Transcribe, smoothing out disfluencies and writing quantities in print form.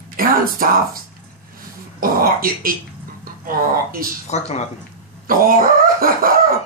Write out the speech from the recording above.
Ernsthaft? Oh, ich. Fraggranaten. Oh.